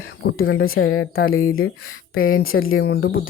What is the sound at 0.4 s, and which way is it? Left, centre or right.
Speech, left.